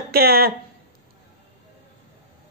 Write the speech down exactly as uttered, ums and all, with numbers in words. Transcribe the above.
K.